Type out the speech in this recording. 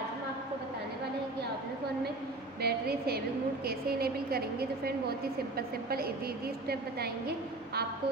आज हम आपको बताने वाले हैं कि आप अपने फ़ोन में battery saving mode कैसे इनेबल करेंगे। तो फ्रेंड बहुत ही simple simple easy easy step बताएंगे आपको।